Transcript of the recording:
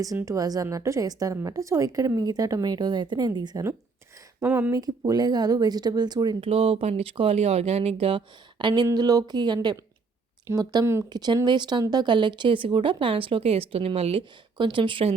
Listen to us అన్నట్టు చేస్తారనమాట. So ఇక్కడ మిగతా టొమాటోస్ అయితే నేను తీసాను. మా మమ్మీకి పూలే కాదు, వెజిటబుల్స్ కూడా ఇంట్లో పండించుకోవాలి ఆర్గానిక్గా. అండ్ ఇందులోకి అంటే మొత్తం కిచెన్ వేస్ట్ అంతా కలెక్ట్ చేసి కూడా ప్లాంట్స్లోకి వేస్తుంది మళ్ళీ కొంచెం స్ట్రెంత్.